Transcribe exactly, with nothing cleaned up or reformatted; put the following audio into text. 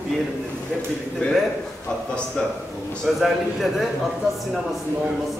Diyelim dedik hep birlikte ve Ve Atlas'ta olması. Özellikle de Atlas Sineması'nda olması.